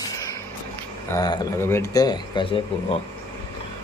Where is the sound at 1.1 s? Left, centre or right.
Centre.